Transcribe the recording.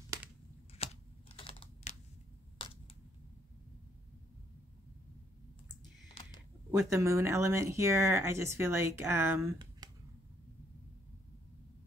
With the moon element here, I just feel like